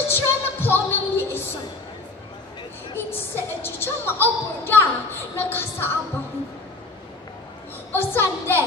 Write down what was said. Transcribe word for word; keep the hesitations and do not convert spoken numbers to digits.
Kyerɛ ne pɔw nam yɛ esuon. Nti sɛ etwitwa ma ɔbor do a, na kasa aba ho. Osiandɛ.